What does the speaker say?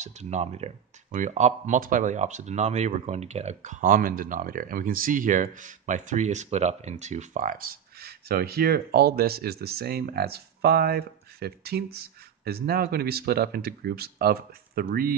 Denominator. When we multiply by the opposite denominator, we're going to get a common denominator. And we can see here, my 3 is split up into fives. So here, all this is the same as 5/15 is now going to be split up into groups of 3.